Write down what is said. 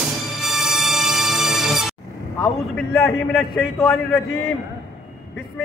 आऊज़ु बिल्लाहि मिनश शैतानिर रजीम।